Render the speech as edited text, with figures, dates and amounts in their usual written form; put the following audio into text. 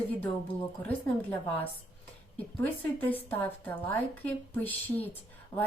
Відео було корисним для вас. Підписуйтесь, ставте лайки, пишіть.